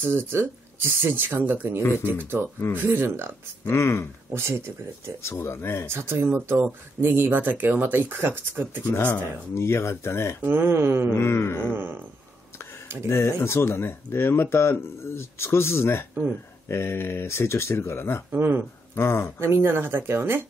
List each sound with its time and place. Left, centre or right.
0.0 s speech: right
3.7 s speech: left
4.3 s speech: right
5.2 s speech: left
5.9 s speech: right
9.5 s speech: left
10.4 s speech: right
11.1 s a sound: left
11.7 s speech: right
13.1 s speech: left
18.3 s speech: right
18.9 s speech: left
19.4 s speech: right